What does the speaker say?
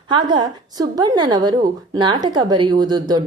ಆಗ ಸುಬ್ಬಣ್ಣನವರು ನಾಟಕ ಬರೆಯುವುದು ದೊಡ್ಡ.